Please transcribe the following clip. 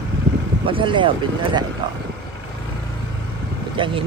บ่ทันแล้วเป็นแนวใดดอก ก็จั่งเห็น